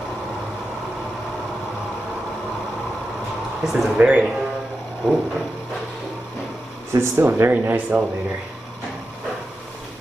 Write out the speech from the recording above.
This is a very, ooh. This is still a very nice elevator.